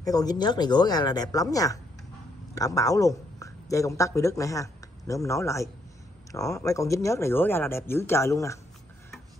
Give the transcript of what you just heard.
Cái con dính nhớt này rửa ra là đẹp lắm nha, đảm bảo luôn. Dây công tắc bị đứt này ha, nữa mình nói lại. Đó, mấy con dính nhớt này rửa ra là đẹp dữ trời luôn nè.